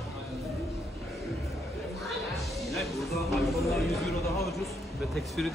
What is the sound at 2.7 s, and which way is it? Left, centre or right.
Music, centre.